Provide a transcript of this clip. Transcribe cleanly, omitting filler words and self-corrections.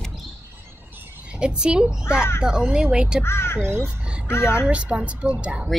It seemed that the only way to prove beyond responsible doubt.